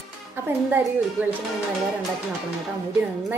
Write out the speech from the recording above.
അപ്പോൾ എന്തായാലും ഈ ഉരുക്ക് വെളിച്ചെണ്ണ നിങ്ങൾ എല്ലാവരും ഉണ്ടാക്കി നോക്കണം കേട്ടോ. മുടി നന്നായി.